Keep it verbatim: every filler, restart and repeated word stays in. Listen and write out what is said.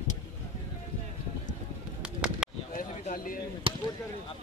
वैसे भी खाली है।